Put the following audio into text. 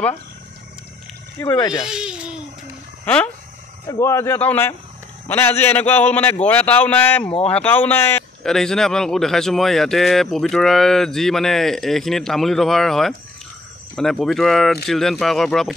কি কৰিবা এতিয়া? হা, এই গড় আজি এটাও নাই, মানে আজি এনেকুৱা হ'ল, মানে গড় এটাও নাই, ম'হ এটাও নাই। ইয়াত দেখিছেনে, আপোনালোকক দেখাইছোঁ মই ইয়াতে পবিতৰাৰ যি মানে এইখিনি তামুলী ডভাৰ হয়, মানে পবিতৰাৰ চিলড্ৰেন পাৰ্কৰ পৰা।